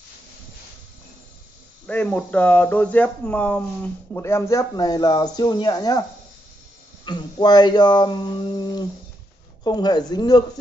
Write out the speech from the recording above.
Đây một đôi dép, một em dép này là siêu nhẹ nhá. Quay không hề dính nước.